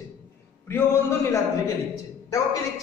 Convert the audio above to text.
প্রিয় বন্ধু নীলাদ্রিকে লিখছে। দেখো কি লিখছে।